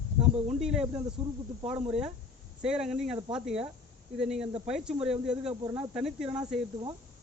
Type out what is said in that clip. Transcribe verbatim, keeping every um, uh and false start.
நம்ம ஒண்டியில் எப்படி அந்த சுருள் குத்து பாடமுறையை செய்கிறாங்கன்னு நீங்கள் அதை பார்த்தீங்க. இதை நீங்கள் இந்த பயிற்சி முறையை வந்து எதுக்காக போகிறோன்னா, தனித்திறனாக செய்கிறதுக்கும்.